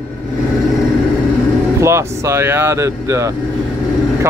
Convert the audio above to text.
Plus, I added a